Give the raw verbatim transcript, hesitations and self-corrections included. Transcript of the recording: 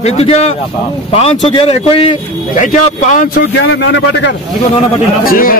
क्या पाँच सौ ग्यारह कोई है क्या? पाँच सौ ग्यारह नाना पाटेकर। नाना पाटेकर।